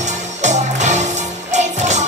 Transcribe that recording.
For us, it's a